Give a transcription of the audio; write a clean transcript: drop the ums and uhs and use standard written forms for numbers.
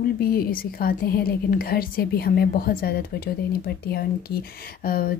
भी सिखाते हैं, लेकिन घर से भी हमें बहुत ज़्यादा तवज्जो देनी पड़ती है उनकी।